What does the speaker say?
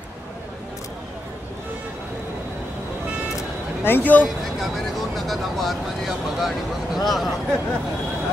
Thank you. कॅमेरे घेऊन नका थांबा, आतमध्ये या, बघा आणि मग.